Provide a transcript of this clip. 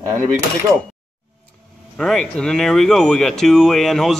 And it'll be good to go. All right, and then there we go. We got two AN hoses.